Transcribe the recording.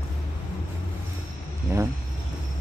Ya.